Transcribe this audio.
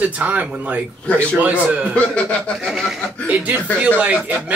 A time when like it was it did feel like it meant.